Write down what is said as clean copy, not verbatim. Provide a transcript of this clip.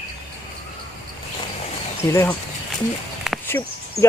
นี่เลยครับ ชึบ